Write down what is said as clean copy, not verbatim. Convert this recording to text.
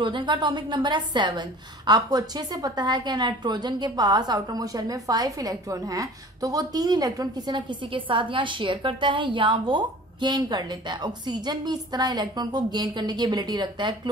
Nitrogen का atomic number है 7। आपको अच्छे से पता है कि नाइट्रोजन के पास outer most shell में 5 इलेक्ट्रॉन हैं, तो वो 3 इलेक्ट्रॉन किसी ना किसी के साथ या शेयर करता है या वो गेन कर लेता है। ऑक्सीजन भी इस तरह इलेक्ट्रॉन को गेन करने की एबिलिटी रखता है।